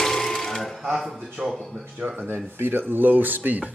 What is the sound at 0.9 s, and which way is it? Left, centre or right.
Speech, centre.